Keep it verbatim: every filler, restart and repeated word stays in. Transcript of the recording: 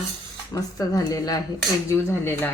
मस्त झालेला आहे, एकजीव झालेला आहे.